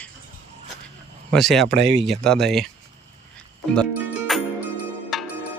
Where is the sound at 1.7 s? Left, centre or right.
Right.